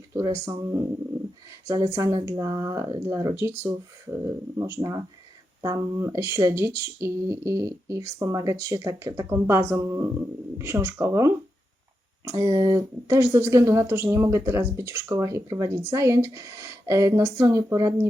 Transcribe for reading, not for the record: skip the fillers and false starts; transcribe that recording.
Które są zalecane dla rodziców. Można tam śledzić i wspomagać się taką bazą książkową. Też ze względu na to, że nie mogę teraz być w szkołach i prowadzić zajęć, na stronie poradni.